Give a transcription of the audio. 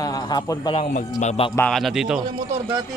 Hapon pa lang magbakbakan na dito. Motor dati.